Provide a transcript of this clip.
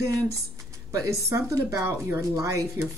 But it's something about your life, your